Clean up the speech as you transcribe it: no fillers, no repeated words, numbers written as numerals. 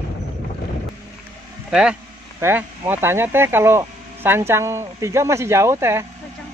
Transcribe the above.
Teh, mau tanya Teh, kalau Sancang 3 masih jauh Teh? Sancang.